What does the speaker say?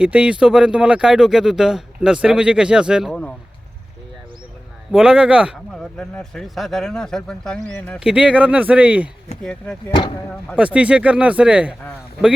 इथे येईस्तोपर्यंत तुम्हाला काय डोक्यात होतं? नर्सरी म्हणजे कशी असेल? बोला काका. आम्हाला वाटलं नर्सरी साधारण असेल, पण चांगली आहे नर्सरी. किती एकरात नर्सरी आहे ही? किती एकरातली आहे काय आम्हाला? 35 एकर नर्सरी आहे. हां.